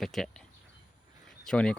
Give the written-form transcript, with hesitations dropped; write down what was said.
ไปแกะ ช่วงนี้